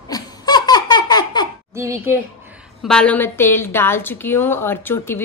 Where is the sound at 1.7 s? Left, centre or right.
Centre.